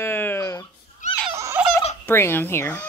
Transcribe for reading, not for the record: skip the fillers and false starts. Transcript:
Bring him here.